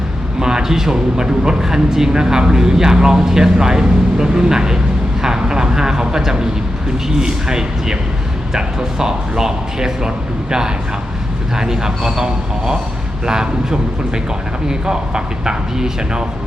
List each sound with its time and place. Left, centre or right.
0.3 s speech: centre
11.5 s speech: centre